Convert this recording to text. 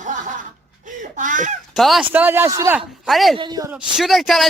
Talaş talaş gel şurada. Halil. Şuradaki talaş.